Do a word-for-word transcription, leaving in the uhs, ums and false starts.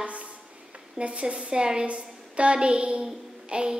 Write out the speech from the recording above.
Necessary studying a.